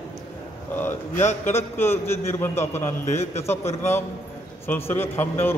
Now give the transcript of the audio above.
या कडक जे निर्बंध आपण आणले त्याचा परिणाम संसर्ग थांबण्यावर.